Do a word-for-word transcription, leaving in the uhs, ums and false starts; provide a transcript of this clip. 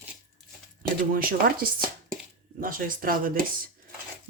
Я думаю, що вартість нашої страви десь.